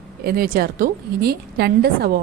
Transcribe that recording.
എന്നിവ ചേർത്തു. ഇനി 2 സവോള.